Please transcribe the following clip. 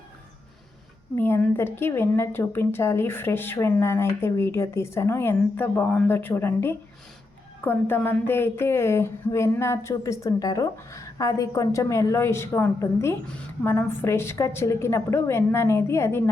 మీ అందరికీ వెన్న చూపించాలి, ఫ్రెష్ వెన్న అని అయితే వీడియో తీసాను. ఎంత బాగుందో చూడండి. కొంతమంది అయితే వెన్న చూపిస్తుంటారు, అది కొంచెం ఎల్లోయిష్గా ఉంటుంది. మనం ఫ్రెష్గా చిలికినప్పుడు వెన్న అనేది అది.